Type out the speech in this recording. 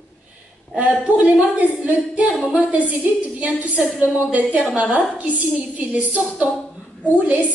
Pour le terme mu'tazilite vient tout simplement d'un terme arabe qui signifie les sortants ou les